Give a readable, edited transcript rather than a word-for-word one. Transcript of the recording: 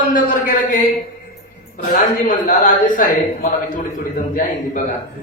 बंद करके रखे. प्रधानजी म्हणला, राजे साहेब, मला मी थोडी थोडी जमते हिंदी बघा.